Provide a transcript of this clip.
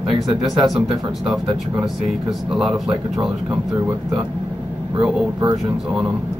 Like I said, this has some different stuff that you're going to see because a lot of flight controllers come through with the real old versions on them.